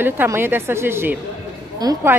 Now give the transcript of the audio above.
Olha o tamanho dessa GG.